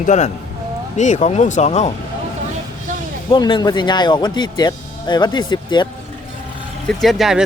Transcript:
ตัวนั้น นี่ของวงสองเฮา วงหนึ่งเพิ่นสิย้ายออกวันที่7เอ้ยวันที่17 17ย้ายไป